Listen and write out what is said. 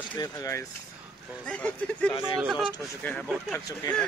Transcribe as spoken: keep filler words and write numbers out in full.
Day था guys, बहुत सारे एग्जॉस्ट हो चुके हैं, बहुत थक चुके हैं।